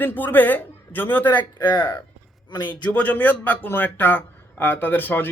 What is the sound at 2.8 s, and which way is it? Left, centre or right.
Speech, centre.